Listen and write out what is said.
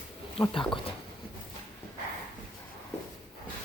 Отак от.